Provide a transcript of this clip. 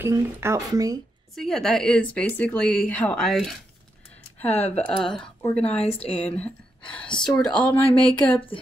Out for me. So yeah, that is basically how I have organized and stored all my makeup.